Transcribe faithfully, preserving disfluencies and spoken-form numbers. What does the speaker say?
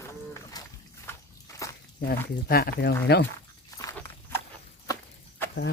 ย่างถือผ้าพี่น้องเนาะ